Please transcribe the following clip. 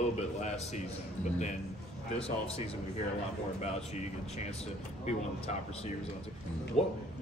Little bit last season, but then this offseason we hear a lot more about you. You get a chance to be one of the top receivers on the team. What